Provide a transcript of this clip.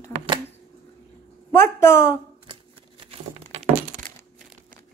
What the?